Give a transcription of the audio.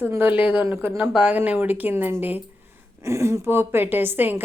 ఉందో లేదో అనుకున్నా బాగానే ఉడికిందండి. పోపు పెట్టేస్తే ఇంకా.